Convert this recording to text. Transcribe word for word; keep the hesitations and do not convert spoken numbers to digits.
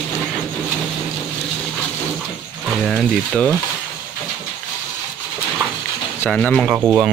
Ayan, dito. Sana makakuha.